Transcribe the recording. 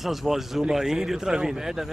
Essas vozes, uma indo e outra vindo.